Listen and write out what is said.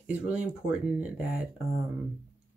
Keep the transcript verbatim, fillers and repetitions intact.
It's really important that um,